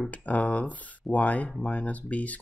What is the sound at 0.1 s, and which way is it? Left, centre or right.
Speech, left.